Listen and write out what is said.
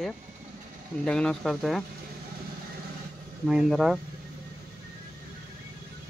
Diagnose करते हैं महिंद्रा।